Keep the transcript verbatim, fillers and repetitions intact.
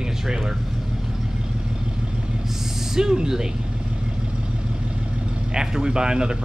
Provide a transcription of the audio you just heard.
A trailer soonly after we buy another.